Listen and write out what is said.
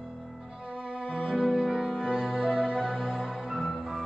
(no speech)